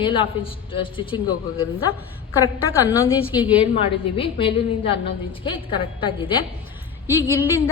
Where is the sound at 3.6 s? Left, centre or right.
Centre.